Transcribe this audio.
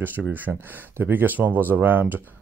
Distribution. The biggest one was around